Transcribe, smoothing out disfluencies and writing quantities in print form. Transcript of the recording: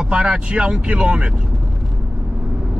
Paraty a 1 quilômetro.